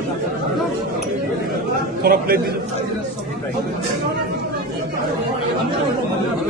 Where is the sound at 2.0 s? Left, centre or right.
Right.